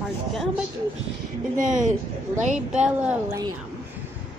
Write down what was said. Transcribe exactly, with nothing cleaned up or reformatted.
And then Lay Bella Lamb.